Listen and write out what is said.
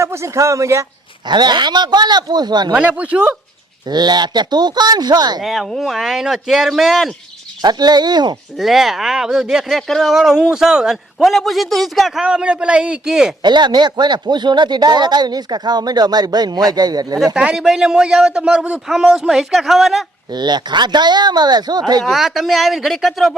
પૂછીને ખાવા માંડ્યા? હવે આમાં કોને પૂછવાનું? મને પૂછ્યું? લે, તે તું કોણ છો? લે, હું આયનો ચેરમેન. એટલે ઈ હું? લે, આ બધું દેખરેખ કરવા વાળો હું સૌ. અને કોને પૂછી તું હિંચકા ખાવા માંડ્યો પેલા ઈ કે. એટલે મેં કોઈને પૂછ્યું નથી, ડાયરેક્ટ આવી હિંચકા ખાવા માંડ્યો. મારી બહેન મોજ આવી એટલે. એટલે તારી બહેને મોજ આવે તો મારું બધું ફાર્મ હાઉસ માં હિંચકા ખાવાના? લે, ખાધા એમ, હવે શું થઈ ગયું? આ તમે આવીને ઘડી કચરો.